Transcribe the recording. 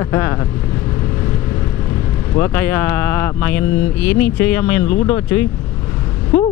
Gua kayak main ini cuy ya, main ludo cuy.